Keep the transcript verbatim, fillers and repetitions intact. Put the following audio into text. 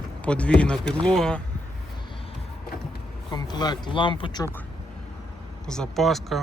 Подвійна підлога, комплект лампочок, запаска.